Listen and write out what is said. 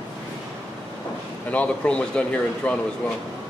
And all the chrome was done here in Toronto as well.